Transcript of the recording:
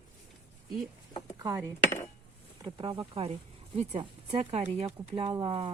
І карі. Приправа карі. Дивіться, це карі я купляла.